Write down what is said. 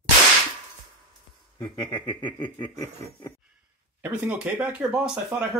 Everything okay back here, boss? I thought I heard.